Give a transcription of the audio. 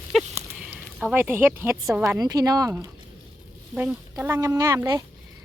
เอาไว้ถ้าเฮ็ดเห็ดสวรรค์พี่น้อง เบิ่งกำลังงามๆเลย